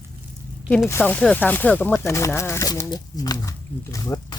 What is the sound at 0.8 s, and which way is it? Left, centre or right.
Speech, centre.